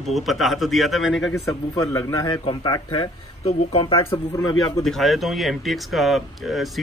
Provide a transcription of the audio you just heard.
वो पता तो दिया था मैंने कहा कि सबवूफर लगना है, कॉम्पैक्ट है, तो वो कॉम्पैक्ट सबवूफर मैं अभी आपको दिखा देता हूँ। ये MTX का।